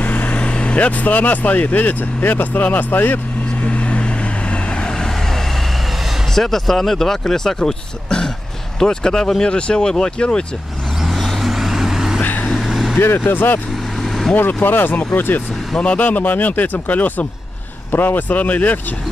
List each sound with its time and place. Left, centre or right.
0.0 s speech: left
3.6 s vehicle: left
6.3 s speech: centre
11.0 s vehicle: centre
12.2 s vehicle: left
12.5 s vehicle: centre
13.2 s speech: left
13.9 s vehicle: centre
14.6 s speech: left
15.8 s speech: left